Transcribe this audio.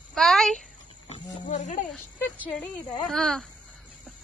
ಬಾಯ್. ಹೊರಗಡೆ ಎಷ್ಟು ಚಳಿ ಇದೆ. ಹಾ.